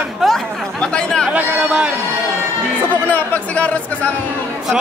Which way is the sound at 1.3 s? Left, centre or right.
Centre.